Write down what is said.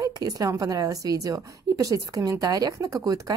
Если вам понравилось видео, и пишите в комментариях, на какую ткань.